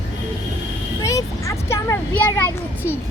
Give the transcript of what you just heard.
Friends, আজকে আমরা VR ride হচ্ছি।